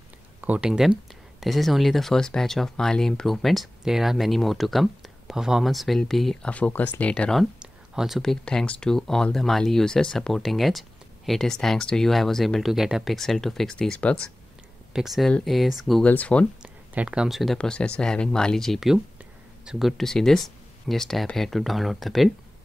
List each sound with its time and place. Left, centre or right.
0.4 s speech: centre
16.6 s speech: centre